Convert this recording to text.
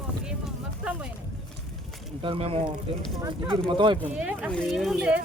గీము మొత్తం పోయినాయి. అంటే మేము 10th degree మొత్తం అయిపోయింది. అసలు ఇల్లు లేదు.